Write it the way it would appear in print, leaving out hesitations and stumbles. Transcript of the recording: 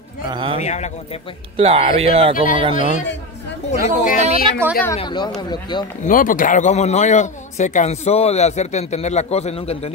Ajá. Voy a hablar con usted, pues. Claro, ya, como ganó. Porque a mí ya no me habló, me bloqueó. No, pues claro, cómo no, yo se cansó de hacerte entender las cosas y nunca entendí.